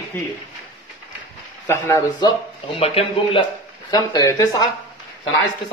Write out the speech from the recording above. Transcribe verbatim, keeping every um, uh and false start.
كتير. فإحنا بالظبط هما كام جملة؟ خم... آه، تسعة، فأنا عايز تسعة.